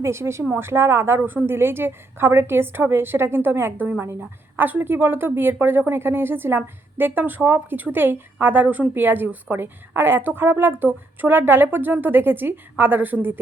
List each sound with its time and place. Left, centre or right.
0.0 s a woman's voice: right